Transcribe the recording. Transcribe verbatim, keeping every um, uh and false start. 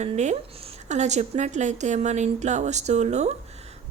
అండి. అలా చెప్పినట్లయితే మన ఇంట్లో వస్తువులు.